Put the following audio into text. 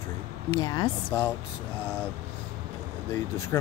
Yes. About the discrimination.